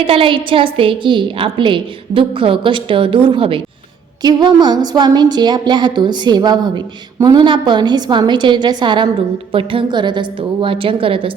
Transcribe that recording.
प्रत्येकाला इच्छा असते की आपले दुःख कष्ट दूर व्हावे किंवा मग स्वामींची आपल्या हातून सेवा व्हावी, म्हणून आपण हे स्वामी चरित्र सारामृत पठण करत असतो, वाचन करत असतो.